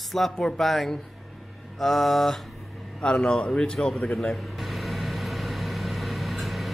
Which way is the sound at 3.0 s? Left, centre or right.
Left.